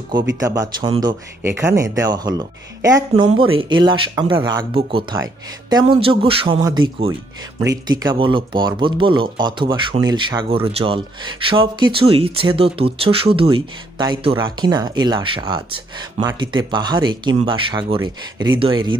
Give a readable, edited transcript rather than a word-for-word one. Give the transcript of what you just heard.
কবিতা বা ছন্দ এখানে দেওয়া হলো। ১ নম্বরে এ লাশ আমরা রাখবো কোথায়? তেমন যোগ্য সমাধি কই? মৃত্তিকা বলো, পর্বত বলো, অথবা সুনীল সাগর জল, সব কিছুই ছেদ তুচ্ছ শুধুই, তাই তো রাখি না এ লাশ আজ। মাটিতে পাহাড়ে কিংবা সাগরে, হৃদয়ে।